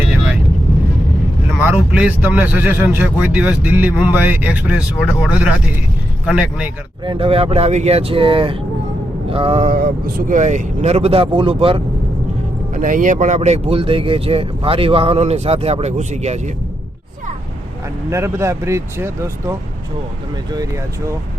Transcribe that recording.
છે ભાઈ. એટલે મારું પ્લીઝ તમને સજેશન છે, કોઈ દિવસ દિલ્હી મુંબઈ એક્સપ્રેસ વડોદરાથી કનેક્ટ નહીં કરતા. ફ્રેન્ડ, હવે આપણે આવી ગયા છે શું કહેવાય, નર્મદા પુલ ઉપર અને અહીંયા પણ આપણે એક ભૂલ થઈ ગઈ છે. ભારી વાહનોની સાથે આપણે ઘૂસી ગયા છીએ. આ નર્મદા બ્રિજ છે દોસ્તો, જો તમે જોઈ રહ્યા છો.